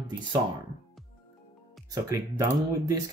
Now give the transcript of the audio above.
Disarm. So click done with this.